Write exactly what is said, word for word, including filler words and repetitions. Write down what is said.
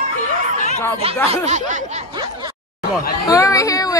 Gobble, gobble. Who are we here with?